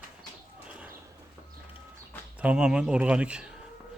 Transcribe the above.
Tamamen organik.